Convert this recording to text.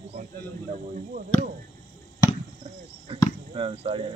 कौन?